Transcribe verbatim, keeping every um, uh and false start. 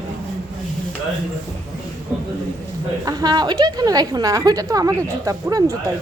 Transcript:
হ্যাঁ, ওইটা এখানে রাখো না, ওইটা তো আমাদের জুতা, পুরান জুতা।